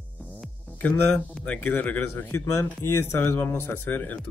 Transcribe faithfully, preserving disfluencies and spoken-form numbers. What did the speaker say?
¿Qué onda? Aquí de regreso Hitman y esta vez vamos a hacer el